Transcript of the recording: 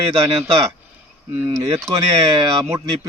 దాని అంతా ఎత్తుకొని ఆ మూటని ఇప్పి.